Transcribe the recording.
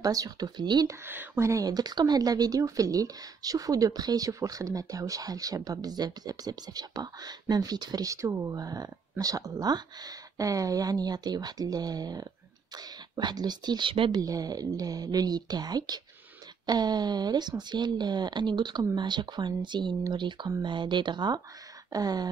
Surtout في الليل. وهنايا درت لكم هاد la vidéo في الليل، شوفوا de près، شوفوا الخدمة تاعو شحال شابه بزاف بزاف بزاف بزاف شابه، même في تفرشتو ما شاء الله. يعني يعطي واحد le style شباب le lit تاعك. L'essentiel اني قلت لكم à chaque fois نسي نوريكم des draps.